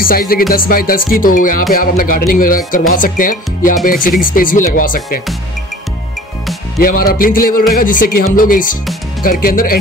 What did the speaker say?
Size देखिए 10 by 10 की, तो यहाँ पे आप अपना गार्डनिंग वगैरह करवा सकते हैं, यहाँ पे एक सिटिंग स्पेस भी लगवा सकते हैं। ये हमारा प्लिंथ लेवल रहेगा जिससे कि हम लोग इस घर के अंदर।